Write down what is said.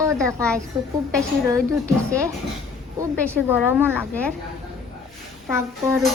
দেখো, আজকে খুব বেশি রোদ উঠিছে, খুব বেশি গরমও লাগে। পাকঘর।